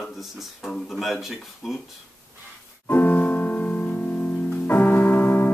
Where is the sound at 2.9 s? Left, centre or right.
Left.